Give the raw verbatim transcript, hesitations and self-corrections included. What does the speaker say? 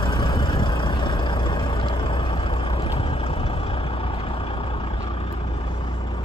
(no speech)